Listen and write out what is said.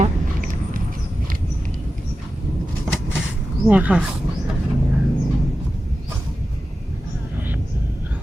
เนี่ยค่ะ